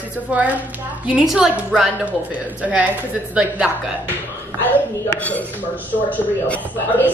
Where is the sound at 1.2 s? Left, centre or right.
Centre.